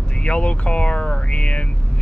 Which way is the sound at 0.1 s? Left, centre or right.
Left.